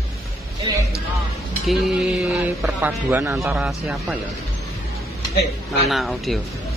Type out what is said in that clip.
Ini perpaduan antara siapa ya? Nana Audio.